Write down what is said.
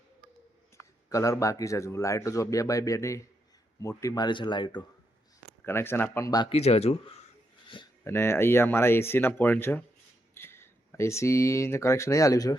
Colour બાકી છે હજુ. લાઇટો જો 2 બાય 2ની મોટી મારી છે લાઇટો. કનેક્શન આપવાનું બાકી છે હજુ. અને અહીંયા મારા એસીના પોઈન્ટ છે. એસીને કનેક્શન નહીં આલ્યું છે.